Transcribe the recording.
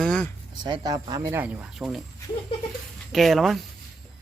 สายตาป๋าไม่ได้นี่หว่าช่วงนี้ แก่แล้วมั้ง